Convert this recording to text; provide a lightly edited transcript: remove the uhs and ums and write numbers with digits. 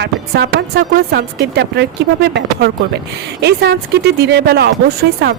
সাবান সাকুরা সানস্ক্রিনটি আপনারা কিভাবে ব্যবহার করবেন? এই সানস্ক্রিনটি দিনের বেলা অবশ্যই।